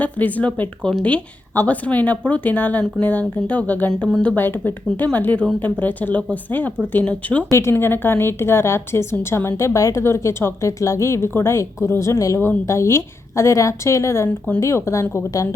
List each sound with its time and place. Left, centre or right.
0.0 s a woman's voice: centre
7.5 s speech: left
14.3 s a woman's voice: centre
14.6 s speech: left